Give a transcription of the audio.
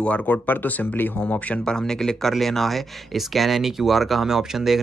QR code पर, तो simply home option पर हमने क्लिक कर लेना है। Scan any QR का हमें ऑप्शन देखने।